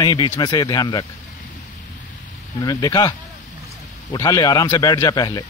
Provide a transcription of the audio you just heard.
नहीं, बीच में से ये ध्यान रख। देखा, उठा ले, आराम से बैठ जा पहले।